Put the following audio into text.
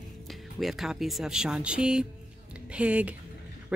We have copies of Shang-Chi, Pig,